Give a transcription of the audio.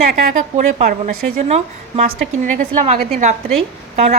একা একা করে পারবো না, সেই জন্য মাছটা কিনে রেখেছিলাম আগের দিন রাত্রেই, কারণ।